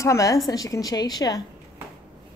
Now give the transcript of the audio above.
Thomas, and she can chase you.